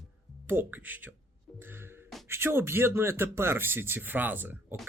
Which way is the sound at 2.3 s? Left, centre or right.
Right.